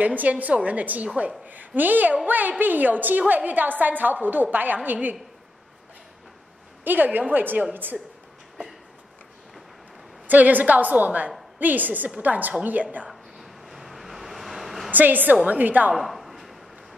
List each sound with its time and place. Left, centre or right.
0.0 s a woman's voice: right
1.0 s a woman's voice: right
1.5 s a woman's voice: right
6.8 s a woman's voice: right
7.7 s a woman's voice: right
10.2 s a woman's voice: right
13.1 s a sound: centre
14.9 s a woman's voice: right
15.9 s a sound: centre